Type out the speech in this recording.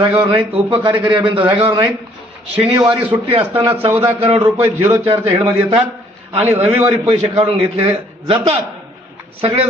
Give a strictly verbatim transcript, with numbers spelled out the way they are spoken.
जागेवर नाहीत, उपकार्यकारी अभियंता जागेवर नाहीत. शनिवारी सुट्टी असताना चौदा करोड रुपये झिरो चारच्या हेडमध्ये येतात आणि रविवारी पैसे काढून घेतले जातात सगळे.